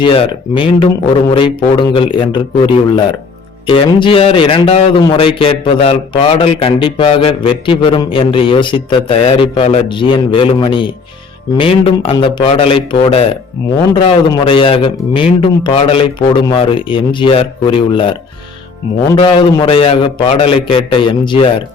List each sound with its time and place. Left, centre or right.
0.0 s a man's voice: centre
19.1 s a man's voice: centre